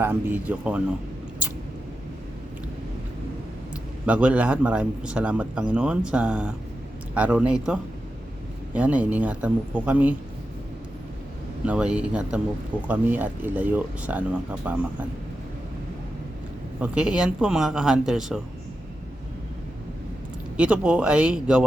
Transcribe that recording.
Ang video ko, no. Bago lahat, maraming salamat, Panginoon, sa araw na ito. Yan, ay iningatan mo po kami. Naway ingatan mo po kami at ilayo sa anumang kapahamakan. Okay, yan po mga ka-hunters, oh. Ito po ay gawa